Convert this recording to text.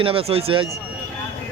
কিনা বেচা হয়েছে আজ?